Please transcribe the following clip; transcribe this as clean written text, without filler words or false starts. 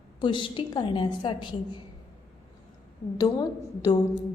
पुष्टी करण्यासाठी 2 2.